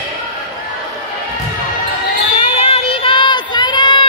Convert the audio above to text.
Side out, Eagles! Side out!